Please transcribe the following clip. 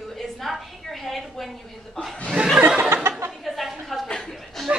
Is not hit your head when you hit the bottom, because that can cause brain damage.